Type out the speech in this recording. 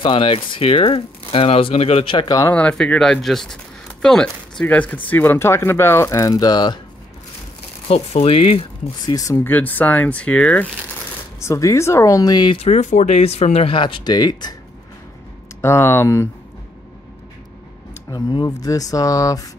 Python eggs here, and I was gonna go to check on them, and then I figured I'd just film it so you guys could see what I'm talking about, and hopefully we'll see some good signs here. So these are only 3 or 4 days from their hatch date. I move this off.